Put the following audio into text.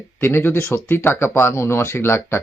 তিনি যদি সত্যি টাকা পান ৭৯ লাখ টাকা।